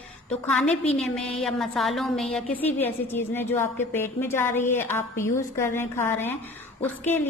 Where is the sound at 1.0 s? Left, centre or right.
Centre.